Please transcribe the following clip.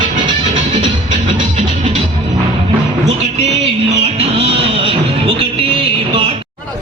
ఒకటే మాట, ఒకటే బాట.